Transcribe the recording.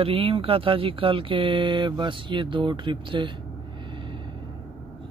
करीम का था जी कल के, बस ये दो ट्रिप थे।